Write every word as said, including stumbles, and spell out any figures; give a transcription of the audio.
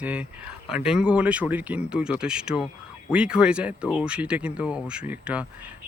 Dengue হলে শরীর কিন্তু যথেষ্ট উইক হয়ে যায়, তো সেইটা কিন্তু অবশ্যই একটা।